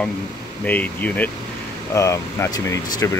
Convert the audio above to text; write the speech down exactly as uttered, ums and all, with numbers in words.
Made unit. Um, not too many distributors.